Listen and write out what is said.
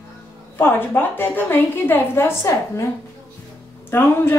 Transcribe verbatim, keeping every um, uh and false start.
Pode bater também, que deve dar certo, né? Então já.